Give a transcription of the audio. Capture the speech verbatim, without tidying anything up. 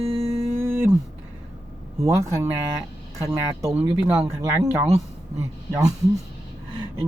น หัวข้างหน้าข้างหน้าตรงอยู่พี่น้องข้างหลังหยองนี่หยอง